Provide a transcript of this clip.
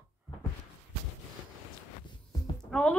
Oğlum.